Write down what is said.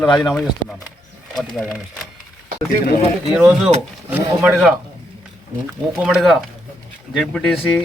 రాజీనామా చేస్తున్నాను. పార్టీకి రాజీనామా చేస్తున్నాను. ఈరోజు మూకుమ్మడిగా జెడ్పీటీసీ.